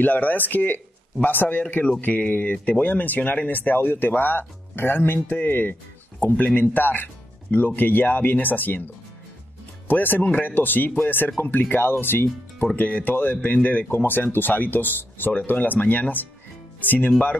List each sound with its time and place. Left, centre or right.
0.0 s speech: left
2.5 s speech: left
2.8 s speech: left
9.8 s speech: left
10.2 s speech: left
10.5 s speech: left
12.7 s speech: left